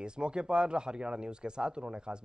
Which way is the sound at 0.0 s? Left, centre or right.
Right.